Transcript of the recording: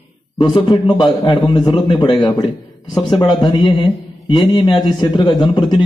200 feet no handpump की जरूरत नहीं पड़ेगा अपने। तो सबसे बड़ा धन ये है। ये नहीं है मैं आज इस क्षेत्र का जनप्रतिनिधि।